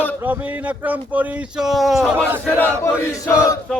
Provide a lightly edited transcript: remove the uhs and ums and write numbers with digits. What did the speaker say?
রবিন আকরাম পরিষদ। সবার সেরা পরিষদ।